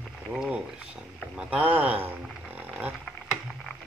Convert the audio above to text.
Terus sampai matang. Nah.